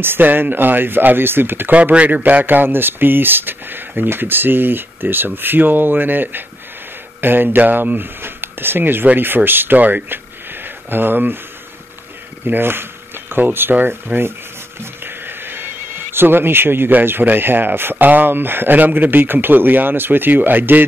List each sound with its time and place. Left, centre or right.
0.0 s speech: right
1.7 s speech: right
12.4 s speech: right